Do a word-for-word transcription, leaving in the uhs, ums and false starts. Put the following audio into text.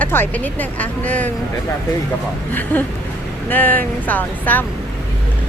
ถอยไปนิดนึง อ่ะหนึ่ง เดี๋ยวจะซื้ออีกกระป๋อง หนึ่งสองสาม